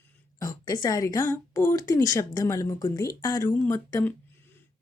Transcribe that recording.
ఒక్కసారిగా పూర్తి నిశ్శబ్దం అలుముకుంది ఆ రూమ్ మొత్తం.